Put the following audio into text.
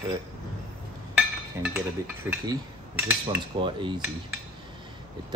It can get a bit tricky, but this one's quite easy. It